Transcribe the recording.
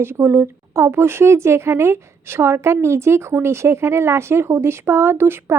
লাশগুলোর। অবশ্যই যেখানে সরকার নিজেই খুনি, সেখানে লাশের হদিশ পাওয়া দুষ্প্রাপ্য।